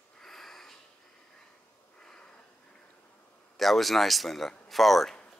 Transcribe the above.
That was nice, Linda. Forward.